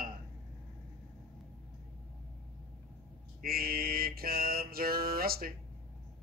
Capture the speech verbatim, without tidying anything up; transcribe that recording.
Here comes Rusty.